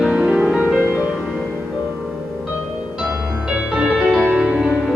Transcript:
(no speech)